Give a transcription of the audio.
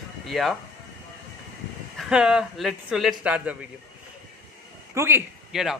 Yeah. Let's start the video. Cookie, get out.